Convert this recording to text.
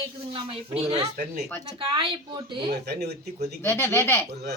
கேக்குதுங்களாமா எப்படின்னா தண்ணி இந்த காயை போட்டு தண்ணி ஊற்றி கொதிக்க விதை விதை. ஒரு.